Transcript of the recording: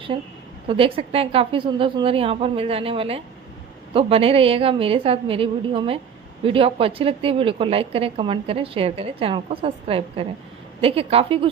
तो देख सकते हैं काफ़ी सुंदर सुंदर यहाँ पर मिल जाने वाले हैं। तो बने रहिएगा मेरे साथ मेरी वीडियो में। वीडियो आपको अच्छी लगती है वीडियो को लाइक करें, कमेंट करें, शेयर करें, चैनल को सब्सक्राइब करें। देखिए काफ़ी कुछ।